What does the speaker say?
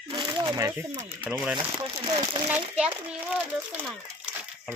เอาใหม่สิ ขนมอะไรนะ สแน็คแจ็ควีเวอร์รสใหม่